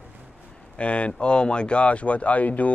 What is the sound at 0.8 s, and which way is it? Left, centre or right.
Speech, left.